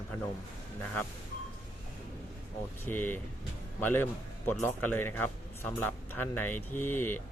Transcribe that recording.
พนมนะครับ โอเค มาเริ่มปลดล็อกกันเลยนะครับสำหรับท่านไหนที่